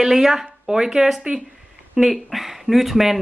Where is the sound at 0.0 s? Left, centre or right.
Centre.